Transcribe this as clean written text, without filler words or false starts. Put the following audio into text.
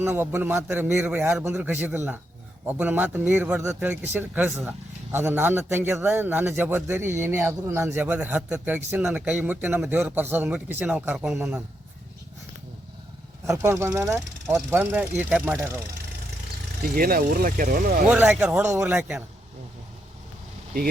ಒಬ್ಬನ ಮಾತ್ರ ಮೀರಿ ಯಾರು ಬಂದರೂ ಕಸಿದಿಲ್ಲ. ಒಬ್ಬನ ಮಾತು ಮೀರಬಾರ್ದು ತಿಳ್ಕಿಸಿ ಕಳಿಸದ. ಅದು ನನ್ನ ತಂಗಿದ, ನನ್ನ ಜವಾಬ್ದಾರಿ. ಏನೇ ಆದರೂ ನನ್ನ ಜವಾಬ್ದಾರಿ ಹತ್ತು ತಿಳ್ಕಿಸಿ ನನ್ನ ಕೈ ಮುಟ್ಟಿ, ನಮ್ಮ ದೇವ್ರ ಪ್ರಸಾದ ಮುಟ್ಟಿಕಿಸಿ ನಾವು ಕರ್ಕೊಂಡು ಬಂದಾನ. ಕರ್ಕೊಂಡು ಬಂದಾನ. ಅವತ್ತು ಬಂದು ಈ ಟೈಪ್ ಮಾಡ್ಯಾರ ಅವ್ರು. ಈಗ ಏನ ಊರ್ಲ್ ಹಾಕ್ಯಾರ? ಊರ್ಲಿ ಹಾಕ್ಯಾರ, ಹೊಡೆದು ಊರ್ಲಿ ಹಾಕ್ಯಾರ. ಈಗ.